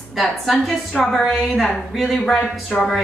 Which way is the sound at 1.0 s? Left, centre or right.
Centre.